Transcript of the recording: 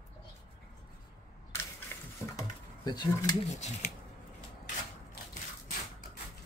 배치, 배치.